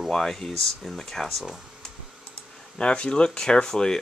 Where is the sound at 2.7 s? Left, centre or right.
Left.